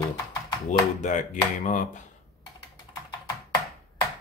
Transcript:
Load that game up.